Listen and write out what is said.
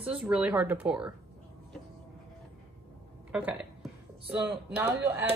This is really hard to pour. Okay, so now you'll add